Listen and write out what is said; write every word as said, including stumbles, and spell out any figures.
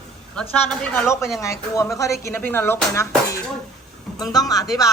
รสชาติน้ำพริกนรกเป็นยังไงกลัวไม่ค่อยได้กินน้ำพริกนรกเลยนะที มึงต้องอธิบาย